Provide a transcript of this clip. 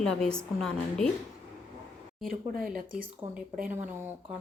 ఇలా వేసుకున్నానండి. మీరు కూడా ఇలా తీసుకోండి. ఎప్పుడైనా మనం.